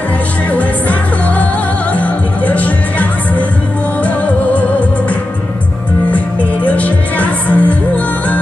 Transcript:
还是会洒脱，你就是要死我，你就是要死我。